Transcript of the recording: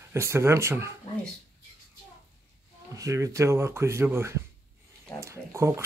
Jeste venčani? Nisam. Živite ovako iz ljubavi. Tako je. Koliko